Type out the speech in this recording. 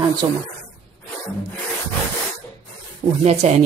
هانتوما وهنا تاني.